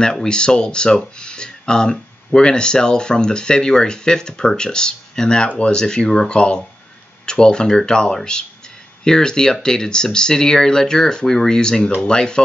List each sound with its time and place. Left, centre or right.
0.0 s speech: centre